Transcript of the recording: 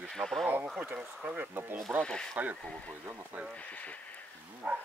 Направо. А выходит она в Суховерху. На Полубратов в Суховерху выходит, да, на Славянском шоссе. Ну.